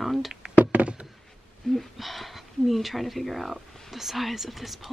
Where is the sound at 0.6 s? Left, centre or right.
Right.